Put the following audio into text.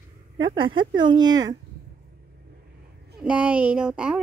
Rất là thích luôn nha. Đây, lô táo.